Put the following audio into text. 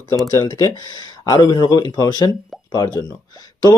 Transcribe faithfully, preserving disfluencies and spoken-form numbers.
আমার চ্যানেল থেকে আরও বিভিন্ন রকম ইনফরমেশন পাওয়ার জন্য। তো।